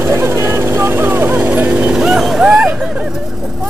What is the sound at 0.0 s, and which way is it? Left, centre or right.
Vehicle, right.